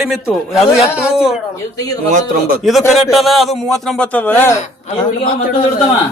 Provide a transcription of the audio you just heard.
ಇತ್ತು ಅದು ಎಷ್ಟು? 39. ಇದು ಕರೆಕ್ಟ್ ಅದ, ಅದು 39 ಅದ. ಮತ್ತೊಂದು.